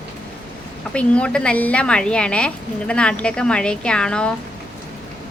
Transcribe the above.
അപ്പോൾ ഇങ്ങോട്ട് നല്ല മഴയാണേ. നിങ്ങളുടെ നാട്ടിലൊക്കെ മഴയൊക്കെ ആണോ?